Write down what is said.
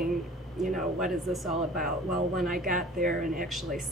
You know, what is this all about? Well, when I got there and actually